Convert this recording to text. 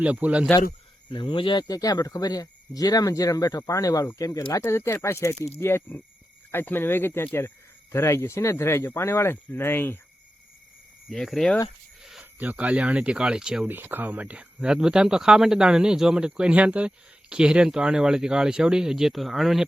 ફૂલ અંધારું. અને હું જે અત્યારે ક્યાં બેઠો ખબર છે? જીરામાં જીરામાં બેઠો પાણી વાળું, કેમ કે લાઈટ જ અત્યારે પાછી આપી બે હાથમાં વહી ગઈ ત્યાં. અત્યારે ધરાઈ ગયો છે ને, ધરાઈ ગયો પાણી વાળે નહીં. દેખ રહ્યો જો કાલે આણીથી કાળી છેવડી ખાવા માટે. રાત બધા તો ખાવા માટે દાણે નહીં, જોવા માટે કોઈ નહીં આનતો. ખેરે તો આણે વાળીથી કાળી છેવડી હજી તો આણો.